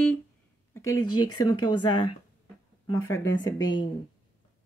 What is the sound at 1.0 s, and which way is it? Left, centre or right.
Speech, left.